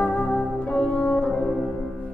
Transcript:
(no speech)